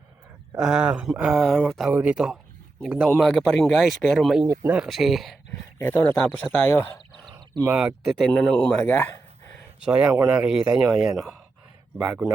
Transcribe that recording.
Tawag dito. Magandang umaga pa rin guys, pero mainit na kasi eto natapos na tayo. Magte-10 na ng umaga. So ayan, kung nakikita nyo, ayan oh. Bago na.